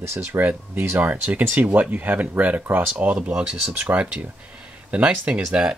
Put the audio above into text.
This is read, these aren't. So you can see what you haven't read across all the blogs you subscribe to. The nice thing is that